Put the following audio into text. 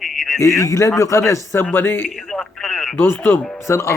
ilgileniyor. İlgilenmiyor kardeş. Sen beni Şekilde aktarıyorum. Dostum sen.